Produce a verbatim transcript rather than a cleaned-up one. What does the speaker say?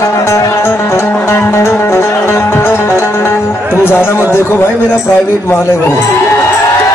तुम ज्यादा मत देखो भाई, मेरा प्राइवेट माल है वो।